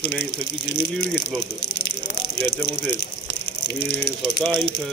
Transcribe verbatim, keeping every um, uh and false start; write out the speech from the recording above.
नाही इथं की ज्यांनी लीड घेतलं होतं. याच्यामध्ये मी स्वतः इथं.